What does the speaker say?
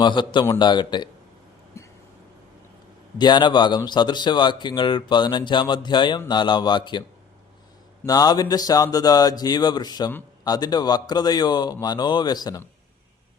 മഹത്വമുണ്ടാകട്ടെ. ധ്യാനഭാഗം സദൃശവാക്യങ്ങൾ 15-ാം അധ്യായം 4-ാം വാക്യം. നാവിന്റെ ശാന്തത ജീവവൃക്ഷം, അതിന്റെ വക്രതയോ മനോവ്യസനം.